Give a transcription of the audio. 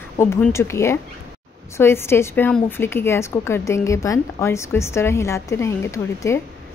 वो भुन चुकी है। सो इस स्टेज पे हम मूंगफली की गैस को कर देंगे बंद और इसको इस तरह हिलाते रहेंगे थोड़ी देर।